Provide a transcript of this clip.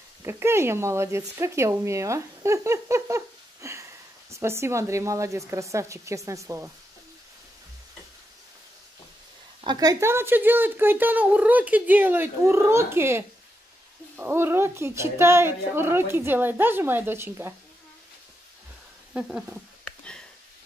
Какая я молодец, как я умею, а? Спасибо, Андрей, молодец, красавчик, честное слово. А Кайтана что делает? Кайтана уроки делает, уроки. Уроки читает, уроки делает. Даже моя доченька?